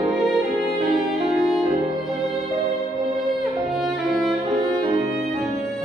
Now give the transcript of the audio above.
(no speech)